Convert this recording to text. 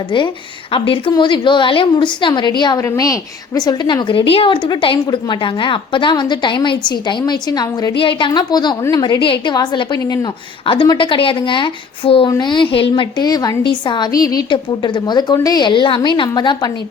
அப்படி இருக்கும்போது இவ்வளோ வேலையை முடிச்சுட்டு நம்ம ரெடி ஆகிறோமே அப்படி சொல்லிட்டு நமக்கு ரெடி ஆகிறதுக்கு கூட டைம் கொடுக்க மாட்டாங்க. அப்போ தான் வந்து டைம் ஆயிடுச்சு டைம் ஆயிடுச்சுன்னு அவங்க ரெடி ஆகிட்டாங்கன்னா போதும், உடனே நம்ம ரெடி ஆகிட்டு வாசலில் போய் நின்னுடணும். அது மட்டும் கிடையாதுங்க, ஃபோனு, ஹெல்மெட்டு, வண்டி சாவி, வீட்டை பூட்டுறது முதற்கொண்டு எல்லாமே நம்ம தான் பண்ணிட்டு.